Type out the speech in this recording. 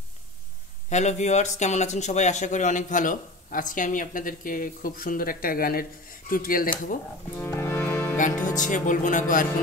Hello viewers, কেমন আছেন সবাই? আশা করি অনেক ভালো। আজকে আমি আপনাদেরকে খুব সুন্দর একটা গানের টিউটোরিয়াল দেখাবো। গানটি হচ্ছে বলবো না গো আর।